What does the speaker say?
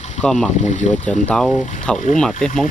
Koj mam mus yuav cov ntaub. Thaum ub mas peb Hmoob.